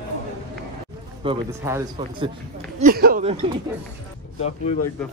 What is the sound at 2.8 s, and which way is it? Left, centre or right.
Speech, right.